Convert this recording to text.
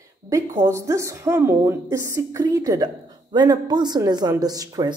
Because this hormone is secreted when a person is under stress.